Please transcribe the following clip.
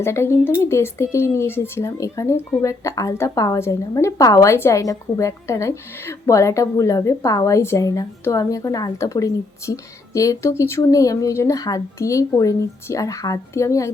আলতাটা কিন্তু আমি দেশ থেকেই নিয়ে এসেছিলাম। এখানে খুব একটা আলতা পাওয়া যায় না, মানে পাওয়াই যায় না, খুব একটা নয় বলাটা ভুল হবে, পাওয়াই যায় না। তো আমি এখন আলতা পরে নিচ্ছি, যেহেতু কিছু নেই আমি ওই জন্য হাত দিয়েই পরে নিচ্ছি। আর হাত দিয়ে আমি।